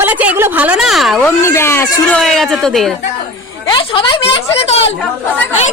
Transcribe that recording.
বলেছে এগুলো ভালো না, অমনি ব্যাস শুরু হয়ে গেছে তোদের। এই সবাই মিলে একসাথে তোল। এই।